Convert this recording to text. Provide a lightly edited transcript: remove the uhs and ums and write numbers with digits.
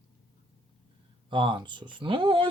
Ансус. Ну,